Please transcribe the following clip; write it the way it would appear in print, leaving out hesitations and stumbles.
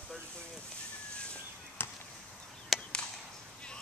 30, 28.